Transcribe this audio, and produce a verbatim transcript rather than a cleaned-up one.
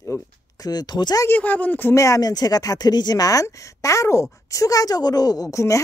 그 도자기 화분 구매하면 제가 다 드리지만 따로 추가적으로 구매.